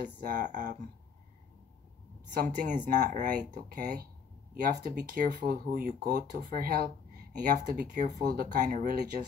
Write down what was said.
Something is not right, okay? You have to be careful who you go to for help, and you have to be careful the kind of religious.